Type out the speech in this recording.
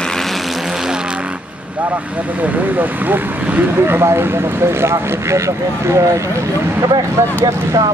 Daarachter hebben we de hele groep die nu voorbij is en nog steeds de 28 in gevecht met Jessica.